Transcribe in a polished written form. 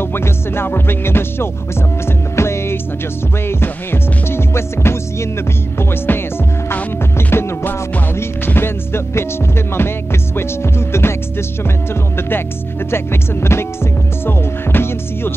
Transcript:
When Gus and I were bringing the show. What's up is in the place, now just raise your hands. GUS Kuzi in the B-boy stance. I'm kicking the rhyme while he bends the pitch. Then my man can switch to the next instrumental on the decks. The techniques and the mixing console. PMC.